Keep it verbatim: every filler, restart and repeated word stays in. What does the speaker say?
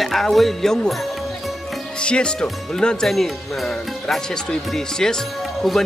आ वही ल्यङ्गो शेष तो भुल्न चाहिँ नि राक्षस टोइपट्टि शेष। कुबन।